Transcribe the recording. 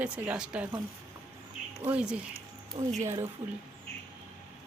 গাছটা এখন। ওই যে আরও ফুল।